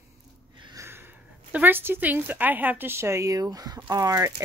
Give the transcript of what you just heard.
The first two things I have to show you are